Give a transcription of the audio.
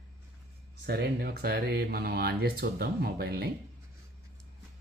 సరే అండి, ఒకసారి మనం ఆన్ చేసి చూద్దాం మొబైల్ని.